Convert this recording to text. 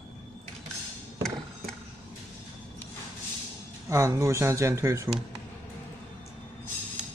按录像键退出。